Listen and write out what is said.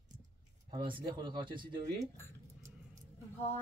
وسیله خود خاکه چی دوری؟ ها.